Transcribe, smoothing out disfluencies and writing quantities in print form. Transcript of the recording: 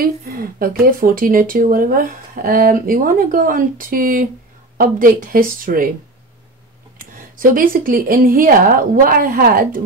Okay, 1402, whatever. You want to go on to update history. So basically in here, what I had